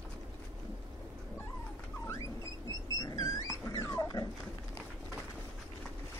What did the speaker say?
(no speech)